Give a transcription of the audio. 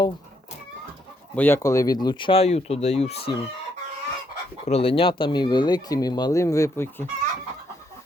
Бо я коли відлучаю, то даю всім кроленятам, і великим, і малим випойки.